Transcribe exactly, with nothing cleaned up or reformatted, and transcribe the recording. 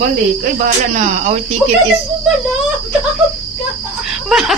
Balik. Ay, bahala na. Our ticket is...